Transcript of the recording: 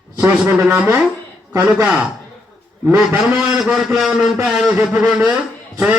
చేసుకుంటున్నాము. కనుక మీ ధర్మమైన కోరికలు ఏమైనా ఉంటే ఆయన చెప్పుకోండి.